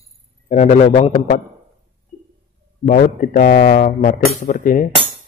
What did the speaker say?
Karena ada lubang tempat baut, kita martil seperti ini.